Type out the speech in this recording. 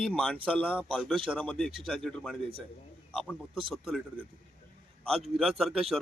माणसाला पालघर शहरामध्ये 140 लिटर पाणी द्यायचं आहे, आपण फक्त 70 लिटर देतो. आज विरारसारख्या शहर.